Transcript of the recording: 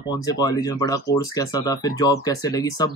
कौन से कॉलेज में पढ़ा, कोर्स कैसा था, फिर जॉब कैसे लगी, सब।